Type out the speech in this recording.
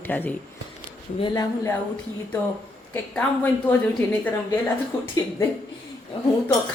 ઉઠ્યા છે. વહેલા હું લે ઉઠી તો કંઈક કામ હોય ને તો જ ઉઠી, નહીંતર આમ વહેલા તો ઉઠી જ નહીં હું તો.